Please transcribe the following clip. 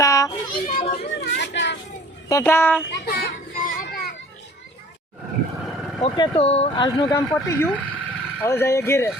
Tata. Okay, તો આજનું કામ પતી ગયું, હવે જઈએ ઘેરે.